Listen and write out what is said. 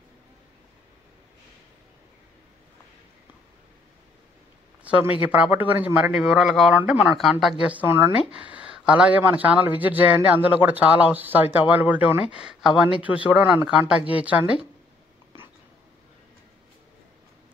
So మీకు ఈ property గురించి మరిన్ని వివరాలు కావాలంటే మనం కాంటాక్ట్ చేస్తూ ఉండండి. అలాగే మన ఛానల్ విజిట్ చేయండి, అందులో కూడా చాలా హౌసెస్ అయితే అవైలబిలిటీ ఉన్నాయి. అవన్నీ చూసి కూడా నన్ను కాంటాక్ట్ చేయొచ్చండి.